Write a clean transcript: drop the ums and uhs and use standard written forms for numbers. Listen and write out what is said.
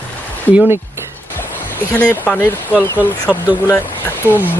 Unique. এখানে পানির কলকল শব্দগুলো এত।